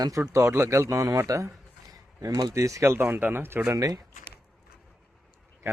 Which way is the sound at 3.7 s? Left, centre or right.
Right.